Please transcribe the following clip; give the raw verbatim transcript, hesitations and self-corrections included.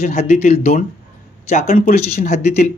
हद्दीतील दोन, Chakan police station हद्दीतील.